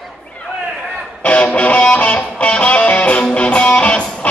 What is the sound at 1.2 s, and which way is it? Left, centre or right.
Music, left.